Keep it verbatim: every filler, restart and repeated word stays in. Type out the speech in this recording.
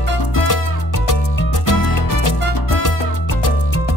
(no speech)